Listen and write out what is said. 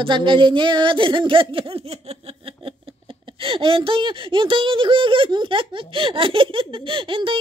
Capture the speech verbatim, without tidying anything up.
Tanggalin niya yun. Tinanggal niya. Ayan, tayo, yung tayo ni Kuya Ganggang. Ayan, yung tayo.